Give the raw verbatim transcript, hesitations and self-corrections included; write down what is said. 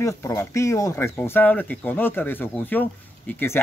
Proactivos, responsables, que conozcan de su función y que se